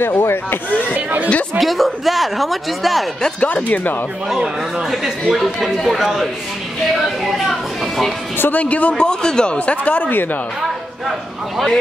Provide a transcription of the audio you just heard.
Work. Just give him that. How much is that? That's gotta be enough. Tip is $24. So then give him both of those. That's gotta be enough.